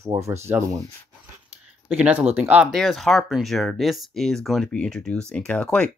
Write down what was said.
War versus the other ones. But that's a little thing. There's Harbinger. This is going to be introduced in Quake.